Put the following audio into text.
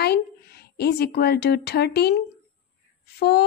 9 is equal to 13, 4.